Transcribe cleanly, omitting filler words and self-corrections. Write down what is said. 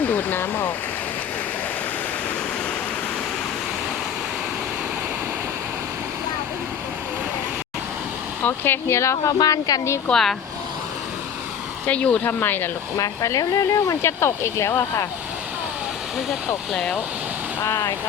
ดูดน้ำออก โอเค เดี๋ยวเราเข้าบ้านกันดีกว่า จะอยู่ทำไมล่ะลูกมาไปเร็วเร็วเร็วมันจะตกอีกแล้วอะค่ะ มันจะตกแล้วไป